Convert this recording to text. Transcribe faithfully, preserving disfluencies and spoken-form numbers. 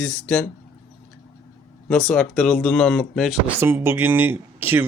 Diskten nasıl aktarıldığını anlatmaya çalıştım. Bugünkü.